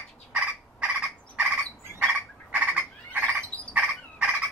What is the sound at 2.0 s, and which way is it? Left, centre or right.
Frog, right.